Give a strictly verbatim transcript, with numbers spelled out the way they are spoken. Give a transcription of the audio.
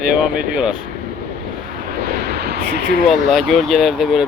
Devam ediyorlar. Şükür vallahi gölgelerde böyle.